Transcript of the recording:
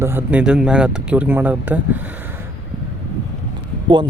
15 ದಿನದ ಮ್ಯಾಗ ಆತು ಕ್ಯೂರಿಂಗ್ ಮಾಡತ್ತೆ. ಒಂದು.